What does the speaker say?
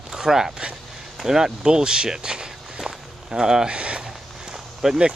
crap. They're not bullshit. But Nick